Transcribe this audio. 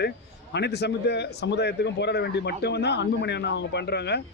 அனைத்து சமுதாயத்துக்கும் போராட வேண்டிய மட்டும்தான் அன்புமணி அண்ணா அவங்க பண்ணுறாங்க.